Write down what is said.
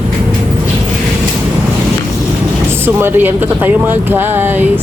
So, merienda ta tayo, mga guys.